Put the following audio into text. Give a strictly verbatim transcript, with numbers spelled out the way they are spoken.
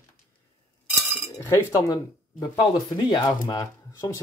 Geeft dan een bepaalde vanille aroma. Soms.